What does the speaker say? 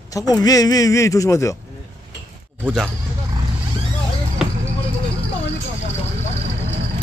자꾸 위에 조심하세요. 보자.